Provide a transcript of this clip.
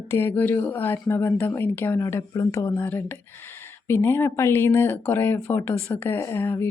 പ്രത്യേക ഒരു ആത്മബന്ധം എനിക്ക് അവനോട് എപ്പോഴും തോന്നാറുണ്ട്. പിന്നെ പള്ളിയിൽ നിന്ന് കുറേ ഫോട്ടോസൊക്കെ.